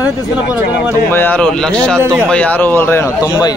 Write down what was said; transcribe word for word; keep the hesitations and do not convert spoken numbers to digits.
తొంభై ఆరు లక్ష తొంభై ఆరు బోల్ రేను తొంభై.